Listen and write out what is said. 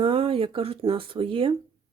Як кажуть, на своє.